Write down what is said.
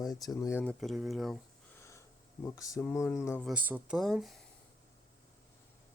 Але я не перевіряв. Максимальна висота.